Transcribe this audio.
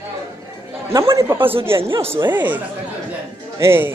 Namoni papa azolia nyonso, eh. Eh.